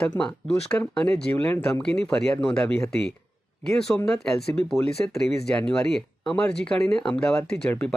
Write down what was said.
મથકમાં દુષ્કર્મ અને જીવલેણ ધમકીની ફરિયાદ નોંધાવી હતી. ગીર સોમનાથ એલસીબી પોલીસે 23 જાન્યુઆરીએ અમર જીકાણીને અમદાવાદથી ઝડપી.